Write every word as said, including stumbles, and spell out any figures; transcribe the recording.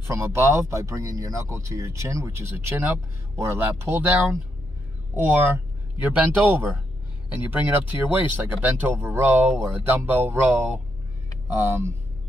From above by bringing your knuckle to your chin, which is a chin up or a lat pull down, or you're bent over and you bring it up to your waist like a bent over row or a dumbbell row. Um,